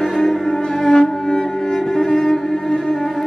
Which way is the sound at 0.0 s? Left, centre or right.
Centre.